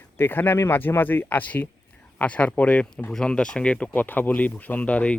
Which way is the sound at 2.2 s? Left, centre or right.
Left.